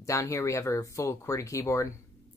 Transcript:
Down here we have our full QWERTY keyboard.